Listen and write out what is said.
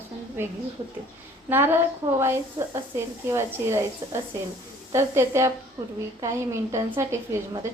वेगळी होते. नारळ खोवायचं असेल किंवा चिरायचं असेल तर ते त्यापूर्वी काही मिनिटांसाठी फ्रीजमध्ये.